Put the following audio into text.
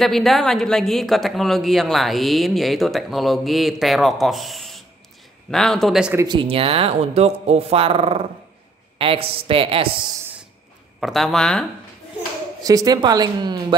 Kita pindah lanjut lagi ke teknologi yang lain, yaitu teknologi Terokos. Nah, untuk deskripsinya untuk UVAR XTS. Pertama, sistem paling